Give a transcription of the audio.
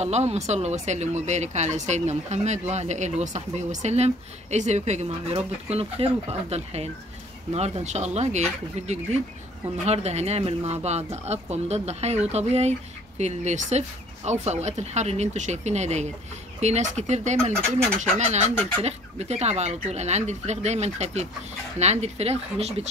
اللهم صل وسلم وبارك على سيدنا محمد وعلى اله وصحبه وسلم. ازيكم يا جماعة؟ يا رب تكونوا بخير وفي أفضل حال. النهارده ان شاء الله جاي لكم فيديو جديد، والنهارده هنعمل مع بعض أقوى مضاد حيوي طبيعي في الصيف أو في أوقات الحر اللي انتوا شايفينها ديت. في ناس كتير دايما بتقول يا مش شيماء أنا عندي الفراخ بتتعب على طول، أنا عندي الفراخ دايما خفيف، أنا عندي الفراخ مش.